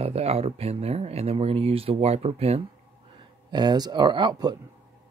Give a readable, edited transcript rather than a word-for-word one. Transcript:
The outer pin there, and then we're going to use the wiper pin as our output.